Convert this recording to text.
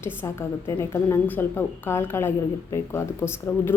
ಸಾಕಾಗುತ್ತೆ. ಯಾಕಂದರೆ ನಂಗೆ ಸ್ವಲ್ಪ ಕಾಳು ಕಾಳಾಗಿರಬೇಕು, ಅದಕ್ಕೋಸ್ಕರ ಉದುರು.